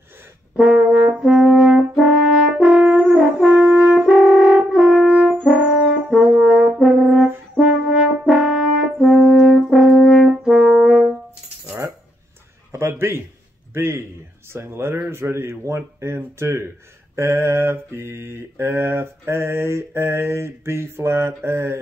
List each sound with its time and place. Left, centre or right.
0.6 s brass instrument: centre
5.4 s french horn: centre
12.7 s a sound: right
17.1 s mantra: right